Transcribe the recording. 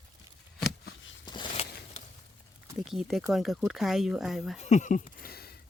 แต่กี้แต่ก่อนก็ขุดขายอยู่อายว่า